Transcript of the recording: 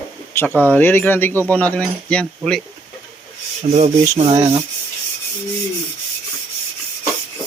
Tsaka re-regrinding compound natin yan, uli. Ang dalawang beses mo na yan, no?